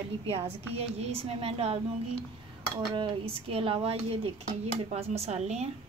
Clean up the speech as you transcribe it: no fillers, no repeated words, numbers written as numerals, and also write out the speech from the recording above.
प्याज की है, ये इसमें मैं डाल दूँगी। और इसके अलावा ये देखें, ये मेरे पास मसाले हैं।